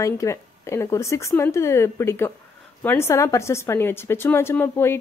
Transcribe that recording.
வாங்கிக்குவேன். எனக்கு ஒரு 6 மந்த்து பிடிக்கும். ஒன்ஸ் ஆனால் பர்ச்சேஸ் பண்ணி வச்சுப்பேன். சும்மா சும்மா போய்.